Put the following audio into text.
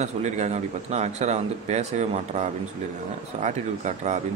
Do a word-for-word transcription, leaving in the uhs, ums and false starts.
சொல்லியிருக்காங்க அப்படி பார்த்தோன்னா, அக்ஷரா வந்து பேசவே மாட்றா அப்படின்னு சொல்லியிருக்காங்க. ஸோ ஆட்டிடியூட் காட்டுறா அப்படின்னு.